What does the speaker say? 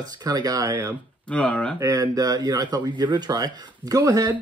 That's the kind of guy I am. All right. And, you know, I thought we'd give it a try. Go ahead.